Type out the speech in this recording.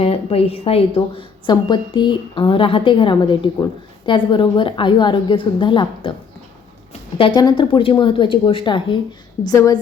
पैसा येतो, संपत्ती राहते घरामध्ये टिकून, त्याचबरोबर आयु आरोग्यसुद्धा लाभतं. त्याच्यानंतर पुढची महत्त्वाची गोष्ट आहे, जवळ.